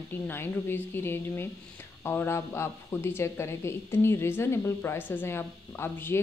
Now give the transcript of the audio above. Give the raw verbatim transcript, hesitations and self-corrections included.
Nine rupees की range में। और आप आप खुद ही चेक करें कि इतनी रीज़नेबल प्राइसेस हैं। आप आप ये।